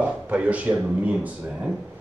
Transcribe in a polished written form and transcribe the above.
Pa još jednom minus Vn.